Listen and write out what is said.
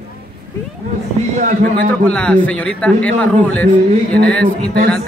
Me encuentro con la señorita Emma Robles, quien es integrante.